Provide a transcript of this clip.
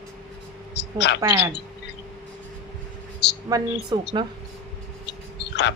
68วันศุกร์เนาะ ครับ